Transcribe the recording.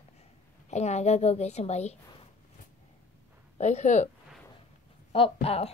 Hang on, I gotta go get somebody. Like who? Oh, ow.